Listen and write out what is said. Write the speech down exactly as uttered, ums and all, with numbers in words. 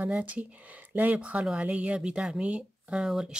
قناتي لا يبخلوا علي بدعمي والاشتراك.